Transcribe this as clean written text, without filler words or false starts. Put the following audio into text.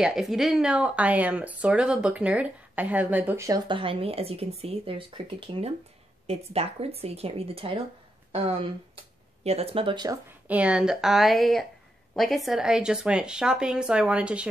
Yeah, if you didn't know, I am sort of a book nerd. I have my bookshelf behind me. As you can see, there's Crooked Kingdom. It's backwards, so you can't read the title. Yeah, that's my bookshelf. And like I said, I just went shopping, so I wanted to show